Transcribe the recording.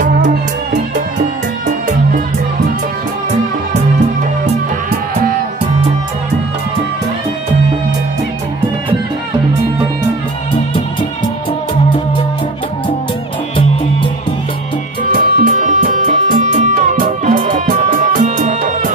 (no speech)